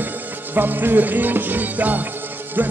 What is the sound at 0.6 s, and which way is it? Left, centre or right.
Music, right.